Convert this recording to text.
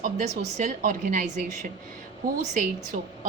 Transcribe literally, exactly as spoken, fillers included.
Of the social organization. Who said so?